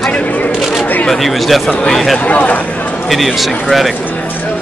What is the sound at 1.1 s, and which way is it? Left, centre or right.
Speech, centre.